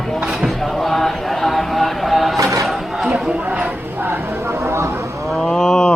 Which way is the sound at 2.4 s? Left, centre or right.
Right.